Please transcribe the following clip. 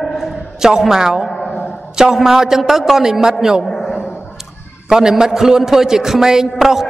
ចុះមក ចុះមកអញ្ចឹងទៅក៏និមិត្តញោម ក៏និមិត្តខ្លួនធ្វើជាក្មេងប្រុស។